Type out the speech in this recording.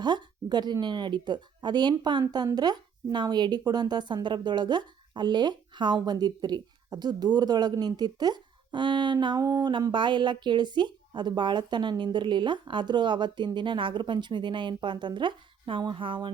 ಘಟನೆ ನಡೀತು. ಅದೇನಪ್ಪ ಅಂತಂದ್ರೆ, ನಾವು ಎಡೆ ಕೊಡುವಂಥ ಸಂದರ್ಭದೊಳಗೆ ಅಲ್ಲೇ ಹಾವು ಬಂದಿತ್ತು ರೀ. ಅದು ದೂರದೊಳಗೆ ನಿಂತಿತ್ತು. ನಾವು ನಮ್ಮ ಬಾಯೆಲ್ಲ ಕೇಳಿಸಿ ಅದು ಭಾಳತನ ನಿಂದಿರಲಿಲ್ಲ. ಆದರೂ ಅವತ್ತಿನ ದಿನ ನಾಗರ ಪಂಚಮಿ ದಿನ ಏನಪ್ಪ ಅಂತಂದ್ರೆ ನಾವು ಹಾವನ್ನು.